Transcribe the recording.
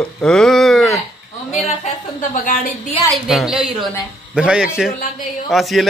ओ मेरा फैशन तो बगाड़ ही दिया, ये देख लो हीरो ने। दिखाई एक से। हीरो लग गई हो। आसी।